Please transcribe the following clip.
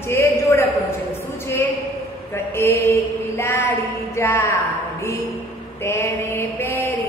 છે જોડકણું છે. શું છે? તો એક બિલાડી જાડી, તેણે પહેરી.